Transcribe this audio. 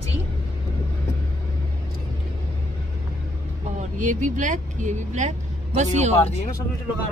जी। और ये भी ब्लैक, ये भी ब्लैक, बस ये और दिए ना सब।